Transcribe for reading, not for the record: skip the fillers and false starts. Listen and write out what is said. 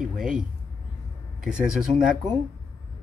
Güey. ¿Qué es eso? ¿Es un naco?